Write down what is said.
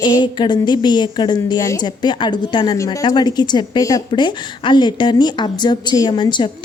ఏ ఎక్కడుంది, బి ఎక్కడుంది అని చెప్పి అడుగుతానన్నమాట. వాడికి చెప్పేటప్పుడే ఆ లెటర్ని అబ్జర్వ్ చేయమని చెప్తాను.